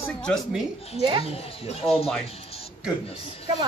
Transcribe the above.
Just me? Yeah. Oh my goodness. Come on.